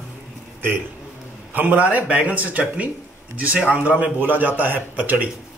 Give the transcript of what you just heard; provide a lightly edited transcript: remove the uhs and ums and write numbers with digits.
तेल। हम बना रहे हैं बैंगन से चटनी, जिसे आंध्रा में बोला जाता है पचड़ी।